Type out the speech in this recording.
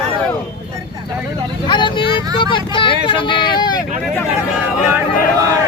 अरे नीम का पत्ता कड़वा है.